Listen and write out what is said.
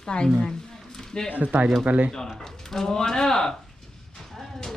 สไตล์เฮือน สไตล์เดียวกันเลย หัวเด้อ